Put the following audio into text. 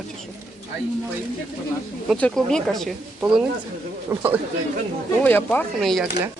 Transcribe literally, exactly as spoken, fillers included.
Чи що? Ну, це клубника ще, полуниця. Ой, а пахне як, гля.